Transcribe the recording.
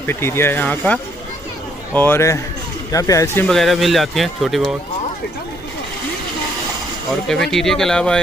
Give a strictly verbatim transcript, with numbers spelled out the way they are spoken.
Cafeteria है यहाँ का, और यहाँ पे आइसक्रीम वगैरह मिल जाती हैं छोटी बहुत। और कैफेटेरिया के अलावा।